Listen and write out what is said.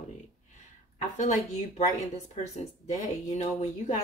It. I feel like you brighten this person's day. You know, when you guys